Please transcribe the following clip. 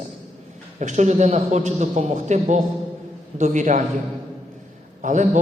Якщо людина хоче допомогти, Бог довіряє. Але Бог